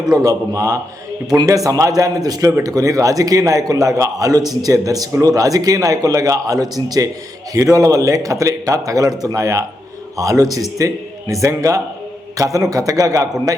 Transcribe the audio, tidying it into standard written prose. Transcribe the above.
లోపమా? ఇప్పుడుండే సమాజాన్ని దృష్టిలో పెట్టుకుని రాజకీయ నాయకుల్లాగా ఆలోచించే దర్శకులు, రాజకీయ నాయకుల్లాగా ఆలోచించే హీరోల వల్లే కథలు ఇట్టా తగలడుతున్నాయా? ఆలోచిస్తే నిజంగా కథను కథగా కాకుండా.